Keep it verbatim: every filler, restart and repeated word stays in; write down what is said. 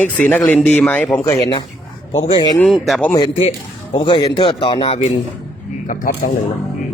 กศรีนครินทร์ดีไหมผมเคยเห็นนะ ผมเคยเห็น แต่ผมเห็นที่ผมเคยเห็นเทิดต่อนาวิน กับท็อปสองหนึ่งนะ